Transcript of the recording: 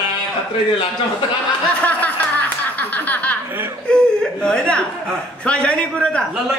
खत्रै दियो लाग्छ म त। होइन, सही छ नि कुरो त। ल।